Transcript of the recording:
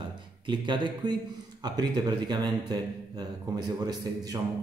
Cliccate qui, aprite praticamente come se vorreste, diciamo,